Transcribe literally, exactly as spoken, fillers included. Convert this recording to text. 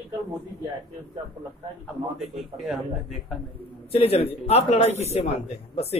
कल मोदी जी आए थे, उससे आपको लगता है कि अब मोदी जी के हमने देखा नहीं। चलिए चलिए, आप लड़ाई किससे मानते हैं? बस।